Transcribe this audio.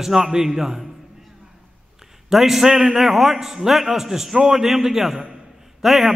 It's not being done. They said in their hearts, let us destroy them together. They have